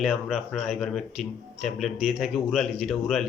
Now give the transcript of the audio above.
আমরা আপনার ivermectin tablet দিয়ে থাকি, উরালি, যেটা উরালি।